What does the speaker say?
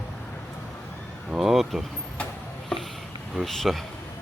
O, to wyższa.